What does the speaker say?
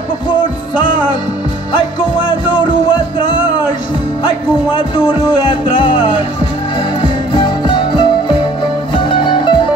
Porto Santo, ai com a dor atrás, ai com a dor atrás.